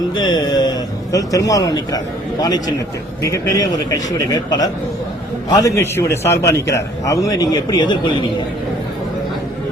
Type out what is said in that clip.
வந்து திருமாவளவன் நிற்கிறார் பானை சின்னத்தில். மிகப்பெரிய ஒரு கட்சியுடைய வேட்பாளர், ஆளுங்கட்சியுடைய சார்பாக நிற்கிறார். அவங்க நீங்க எப்படி எதிர்கொள்வீங்க?